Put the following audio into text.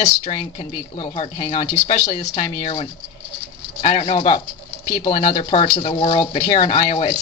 This string can be a little hard to hang on to, especially this time of year when, I don't know about people in other parts of the world, but here in Iowa it's